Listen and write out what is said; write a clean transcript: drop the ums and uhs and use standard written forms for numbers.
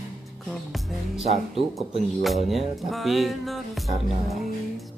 Satu ke penjualnya, tapi karena